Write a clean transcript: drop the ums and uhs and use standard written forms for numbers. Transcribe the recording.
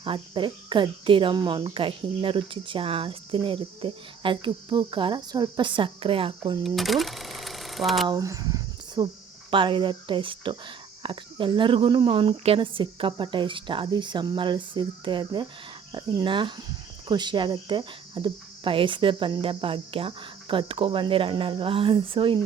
ಅದು ಬೇರೆ ಕದ್ದಿರೋ ಮಾವಿನ್ಕಾಯಿ ಇನ್ನೂ ರುಚಿ ಜಾಸ್ತಿಯೇ ಇರುತ್ತೆ. ಅದಕ್ಕೆ ಉಪ್ಪು, ಖಾರ, ಸ್ವಲ್ಪ ಸಕ್ಕರೆ ಹಾಕ್ಕೊಂಡು, ವಾವ್, ಸೂಪರಾಗಿದೆ ಟೇಸ್ಟು. ಎಲ್ಲರಿಗೂ ಮಾವಿನ್ಕಾಯಿ ಸಿಕ್ಕಾಪಟ್ಟೆ ಇಷ್ಟ. ಅದು ಈ ಸಮ್ಮರಲ್ಲಿ ಸಿಗುತ್ತೆ ಅಂದರೆ ಇನ್ನೂ ಖುಷಿಯಾಗುತ್ತೆ. ಅದು ಬಯಸದೆ ಬಂದ ಭಾಗ್ಯ, ಕದ್ಕೊಬಂದಿರೋ ಹಣ್ಣಲ್ವಾ. ಸೊ.